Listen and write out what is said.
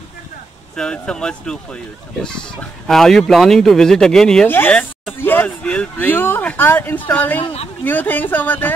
So it's a must do for you. It's a must do. Are you planning to visit again here? Yes, of course, we'll bring. You are installing new things over there.